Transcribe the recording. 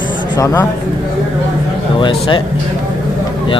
Sana ke WC.